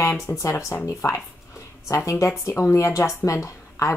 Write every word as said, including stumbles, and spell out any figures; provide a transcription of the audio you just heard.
Grams instead of seventy-five. So I think that's the only adjustment I